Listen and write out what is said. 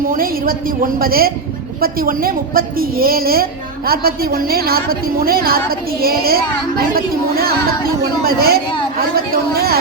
3 29 31 37 41 43 47 53 59 61.